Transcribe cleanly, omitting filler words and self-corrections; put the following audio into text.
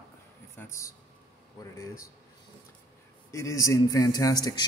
If that's what it is. It is in fantastic